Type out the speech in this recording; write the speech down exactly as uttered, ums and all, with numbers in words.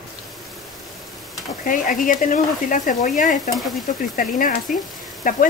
Ok, aquí ya tenemos así la cebolla, está un poquito cristalina así. La pueden